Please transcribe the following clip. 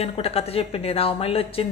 అనుకుంటా కథ చెప్పింది కదా, మళ్ళీ వచ్చింది.